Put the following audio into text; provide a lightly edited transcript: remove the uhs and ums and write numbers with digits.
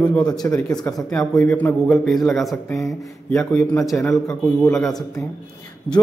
Use बहुत अच्छे तरीके से कर सकते हैं। आप कोई भी अपना गूगल पेज लगा सकते हैं या कोई अपना चैनल का कोई वो लगा सकते हैं। जो।